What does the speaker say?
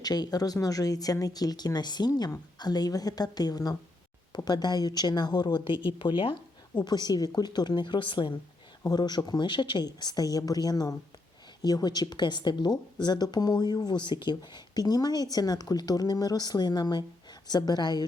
Розмножується не тільки насінням, але й вегетативно. Попадаючи на городи і поля у посіві культурних рослин, горошок мишачий стає бур'яном. Його чіпке стебло за допомогою вусиків піднімається над культурними рослинами, забираючи.